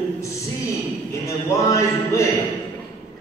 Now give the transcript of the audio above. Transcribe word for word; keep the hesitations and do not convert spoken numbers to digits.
See in a wise way.